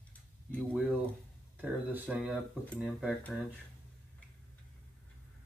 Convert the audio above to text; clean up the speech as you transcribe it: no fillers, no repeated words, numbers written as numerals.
You will tear this thing up with an impact wrench.